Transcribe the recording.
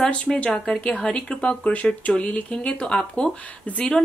search में जाकर के हरिकृपा क्रोशेट चोली लिखेंगे तो आपको 0